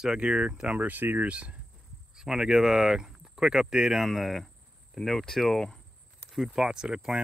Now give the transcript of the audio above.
Doug here, Downburst Seeders. Just want to give a quick update on the no-till food plots that I